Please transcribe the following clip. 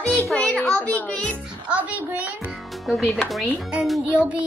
Be green, I'll be green, I'll be green. You'll be the green? And you'll be.